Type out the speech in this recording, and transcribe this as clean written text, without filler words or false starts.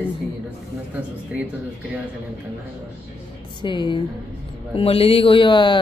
Y los que no están suscritos, suscríbanse en el canal, ¿verdad? Sí. Como le digo yo a